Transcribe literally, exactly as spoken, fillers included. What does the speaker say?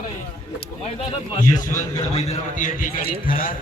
यशवंतगड मैदानावरती या ठिकाणी थरार.